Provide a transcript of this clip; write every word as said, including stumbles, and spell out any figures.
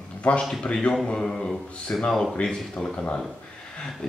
Важкий прийом сигналу українських телеканалів.